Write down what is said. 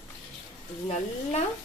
இது நல்லா.